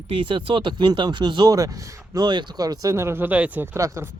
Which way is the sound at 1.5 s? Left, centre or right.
Right.